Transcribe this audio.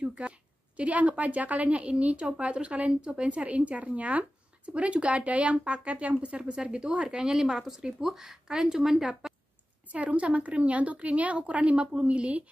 Juga. Jadi anggap aja kalian yang ini coba, terus kalian cobain share incarnya. Sebenarnya juga ada yang paket yang besar-besar gitu, harganya 500.000. Kalian cuman dapat serum sama krimnya. Untuk krimnya ukuran 50 ml.